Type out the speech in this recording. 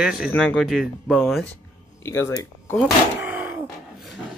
This is not going to his bones. He goes like, go.